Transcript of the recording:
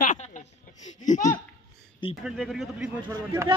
देख रही हो तो प्लीज मुझे छोड़।